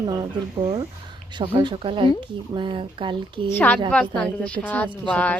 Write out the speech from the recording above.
ননদের বর সকাল সকাল আর কি কালকে রাতে গাড়িতে উঠেছে, আজকে সকাল।